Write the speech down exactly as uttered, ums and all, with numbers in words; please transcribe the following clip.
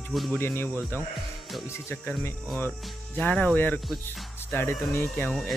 झूठ वीडियो नहीं बोलता हूँ। तो इसी चक्कर में और जा रहा हूँ यार, कुछ स्टडी तो नहीं किया हूँ।